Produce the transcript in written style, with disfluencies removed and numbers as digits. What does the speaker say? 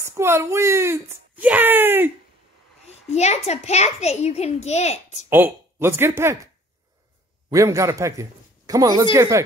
Squad wins! Yay! Yeah, it's a pack that you can get. Oh, let's get a pack. We haven't got a pack yet. Come on, let's get a pack.